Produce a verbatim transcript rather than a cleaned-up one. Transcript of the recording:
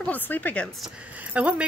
To sleep against. And what made